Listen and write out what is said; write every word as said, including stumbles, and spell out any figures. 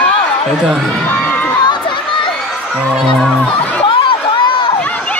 일단 어...